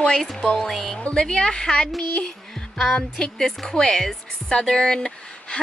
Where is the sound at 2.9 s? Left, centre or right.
Centre.